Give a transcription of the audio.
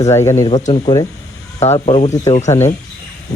জায়গা নির্বাচন করে তার পরবর্তীতে ওখানে।